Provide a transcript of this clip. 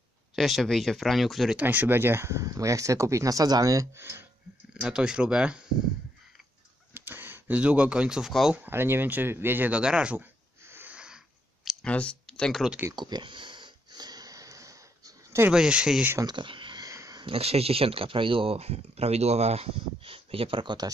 To jeszcze wyjdzie w praniu, który tańszy będzie, bo ja chcę kupić nasadzany na tą śrubę z długą końcówką, ale nie wiem, czy wjedzie do garażu. Ten krótki kupię. To już będzie 60. Jak 60 prawidłowa będzie parkota.